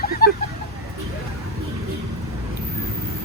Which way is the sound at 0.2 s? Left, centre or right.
Left.